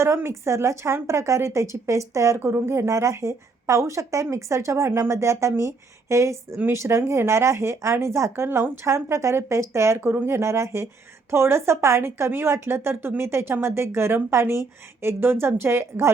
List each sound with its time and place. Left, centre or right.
0.0 s speech: right
2.4 s a woman's voice: right
8.4 s a woman's voice: right